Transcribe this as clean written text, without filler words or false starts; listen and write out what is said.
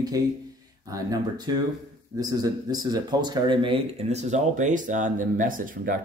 Number two, this is a postcard I made, and this is all based on the message from Dr.